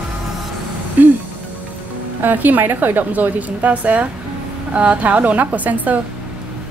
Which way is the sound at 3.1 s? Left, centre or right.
Right.